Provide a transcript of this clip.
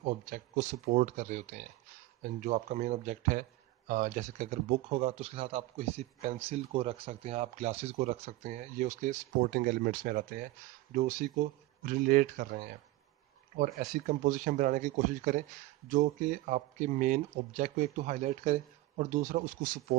Object को support कर रहे होते हैं। जो आपका मेन ऑब्जेक्ट है, जैसे कि अगर बुक होगा तो उसके साथ आप किसी पेंसिल को रख सकते हैं, आप ग्लासेस को रख सकते हैं। ये उसके सपोर्टिंग एलिमेंट्स में रहते हैं जो उसी को रिलेट कर रहे हैं। और ऐसी कंपोजिशन बनाने की कोशिश करें जो कि आपके मेन ऑब्जेक्ट को एक तो हाईलाइट करे और दूसरा उसको सपोर्ट।